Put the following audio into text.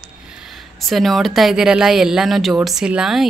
So ನೋಡ್ತಾ ಇದ್ದೀರಲ್ಲ, ಎಲ್ಲನೂ ಜೋಡಿಸಿಲ್ಲ.